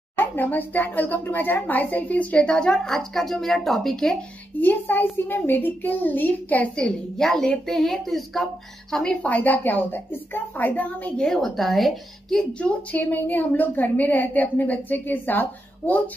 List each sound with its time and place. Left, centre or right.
0.2 s speech: left; by 4.2 s centre
4.6 s a woman's voice: left
7.2 s a woman's voice: centre
11.2 s a woman's voice: centre; by 15.4 s left